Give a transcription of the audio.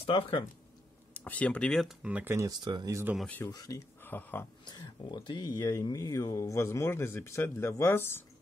Ставка. Всем привет! Наконец-то из дома все ушли. Ха-ха. Вот, и я имею возможность записать для вас.